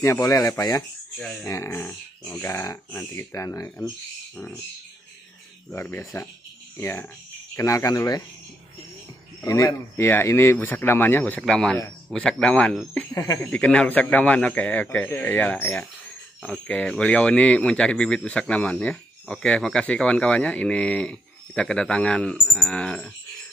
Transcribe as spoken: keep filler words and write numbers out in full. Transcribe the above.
Ya boleh lah Pak ya. Ya, ya. Ya, semoga nanti kita kan hmm, luar biasa. Ya, kenalkan dulu ya. Ini ya, ini Busak Daman ya, Busak Daman. Ya. Busak Daman. Dikenal Busak Daman. Oke, oke. Oke. Ya, ya. Oke, beliau ini mencari bibit Busak Daman ya. Oke, makasih kawan-kawannya. Ini kita kedatangan uh,